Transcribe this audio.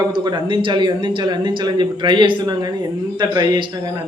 ఒకటి అందించాలి అందించాలి అందించాలి అని చెప్పి ట్రై చేస్తున్నాం. కానీ ఎంత ట్రై చేసినా కానీ.